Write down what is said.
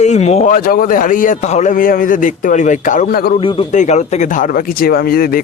এই মহাজগতে হারিয়ে যায়, তাহলে আমি যদি দেখতে পারি ভাই, কারোর না কারোর ইউটিউব থেকে কারোর থেকে ধার বাকি চেয়ে আমি যদি।